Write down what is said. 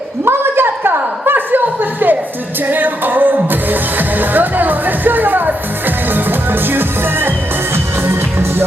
Молодятка, ваші оплески! Данило, не чую вас!